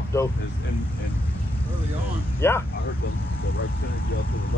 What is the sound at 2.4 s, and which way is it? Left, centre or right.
Speech, centre.